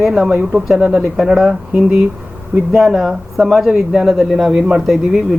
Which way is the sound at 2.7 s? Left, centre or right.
Centre.